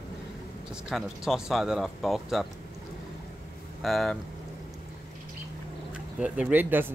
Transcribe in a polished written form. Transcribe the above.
Just kind of tosai that I've bulked up. The red doesn't